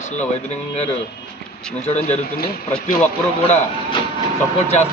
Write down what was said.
వైద్యలింగం గారు నిల్చోవడం జరుగుతుంది. ప్రతి ఒక్కరూ కూడా సపోర్ట్ చేస్తారు.